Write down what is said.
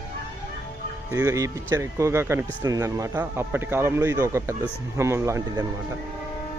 ఇది ఈ పిక్చర్ ఎక్కువగా కనిపిస్తుంది అనమాట. అప్పటి కాలంలో ఇది ఒక పెద్ద సింహం లాంటిది అనమాట.